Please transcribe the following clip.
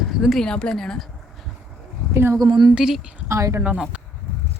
ഇതും green apple തന്നെയാണ്. പിന്നെ നമുക്ക് മുന്തിരി ആയിട്ടുണ്ടോ നോക്കാം.